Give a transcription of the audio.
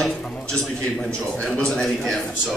Just became control, and it wasn't any damage. So.